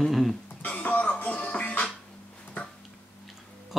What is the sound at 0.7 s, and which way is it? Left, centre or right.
Music, left.